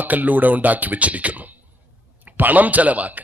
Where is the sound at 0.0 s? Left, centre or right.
Right.